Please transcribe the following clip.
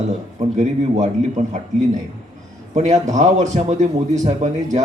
पण गरिबी वाढली पण हटली नाही. पण या 10 वर्षामध्ये मोदी साहेबांनी ज्या